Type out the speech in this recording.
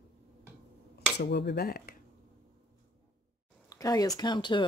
So we'll be back. Okay, it's come to